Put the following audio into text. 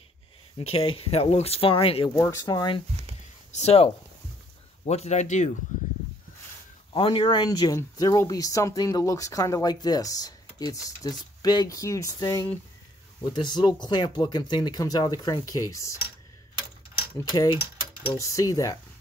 Okay, that looks fine. It works fine. So, what did I do? On your engine, there will be something that looks kind of like this. It's this big, huge thing with this little clamp looking thing that comes out of the crankcase. Okay, you'll see that.